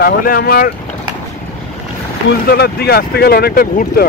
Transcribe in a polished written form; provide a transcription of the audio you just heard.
তাহলে আমার ফুলতলার দিকে আসতে গেলে অনেকটা ঘুরতে।